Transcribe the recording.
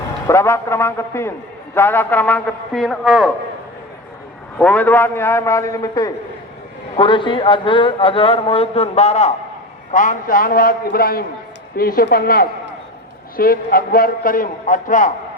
प्रभाग क्रमांक 3, जागा क्रमांक 3 अ, उमेदवार न्याय मिळाले निमित्ते कुरेशी अझहर मोहिद्दीन 12, खान शहानवाज इब्राहिम 350, शेख अकबर करीम 18.